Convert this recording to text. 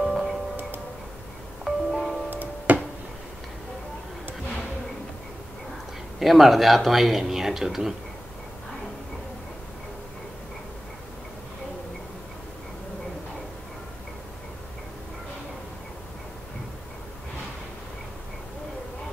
ये मर जा तुम्हारी बहनिया चोदू।